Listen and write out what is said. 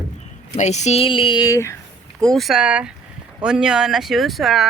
May sili, kusa, onion as usual.